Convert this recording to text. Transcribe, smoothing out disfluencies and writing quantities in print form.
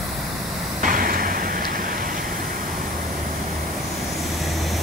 (no speech)